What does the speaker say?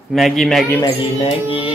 Maggi Maggi Maggi Maggi.